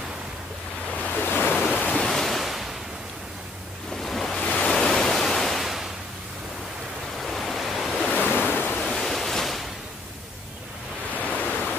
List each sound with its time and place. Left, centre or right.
1.0 s waves: left
2.0 s waves: centre
3.9 s waves: centre
4.4 s waves: centre
4.7 s pink noise: centre
7.2 s waves: centre
8.2 s waves: left
8.8 s a sound: centre
11.1 s ocean: left